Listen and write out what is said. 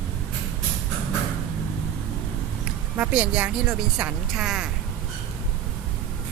มาเปลี่ยนยางที่โรบินสันค่ะ